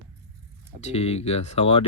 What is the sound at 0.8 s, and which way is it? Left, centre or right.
Speech, centre.